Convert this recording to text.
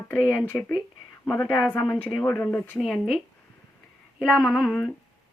ఆత్రేయ అని చెప్పి మొదట సంబంధించినవి కూడా 2 వచ్చినాయండి. ఇలా మనం.